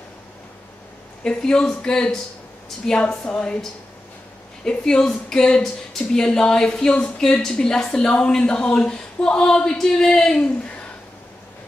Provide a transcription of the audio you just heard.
It feels good to be outside. It feels good to be alive. Feels good to be less alone in the whole, what are we doing?